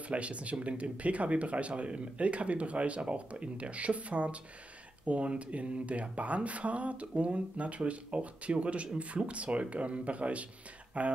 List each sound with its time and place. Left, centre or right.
0.1 s speech: right